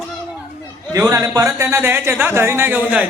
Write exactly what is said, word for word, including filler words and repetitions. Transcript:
घेऊन आले, परत त्यांना द्यायचे का? घरी नाही घेऊन जायचे.